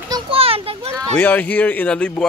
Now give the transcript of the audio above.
We are here in Alibo.